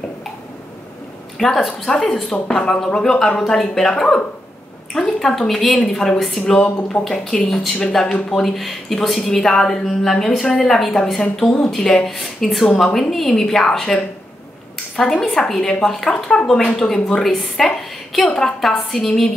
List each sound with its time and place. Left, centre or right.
1.4 s a woman's voice: centre
2.4 s speech: centre
6.1 s a woman's voice: centre
6.4 s speech: left
15.0 s a woman's voice: centre